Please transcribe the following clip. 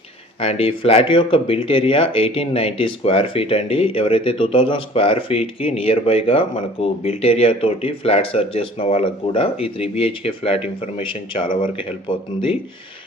And ఈ flat యొక్క built area 1890 square feet అండి. ఎవరైతే 2000 స్క్వేర్ ఫీట్కి నియర్ బైగా మనకు బిల్ట్ ఏరియా తోటి ఫ్లాట్ సర్చ్ చేస్తున్న వాళ్ళకు కూడా ఈ 3 BHK flat information చాలా వరకు హెల్ప్ అవుతుంది.